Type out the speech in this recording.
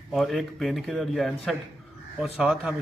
और एक pain killer या एनसेड, और साथ हम।